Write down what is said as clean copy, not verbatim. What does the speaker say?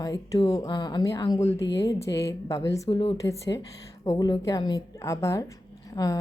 একটু আমি আঙ্গুল দিয়ে যে বাবলসগুলো উঠেছে ওগুলোকে আমি আবার।